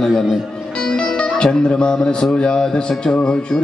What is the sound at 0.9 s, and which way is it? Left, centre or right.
Music, left.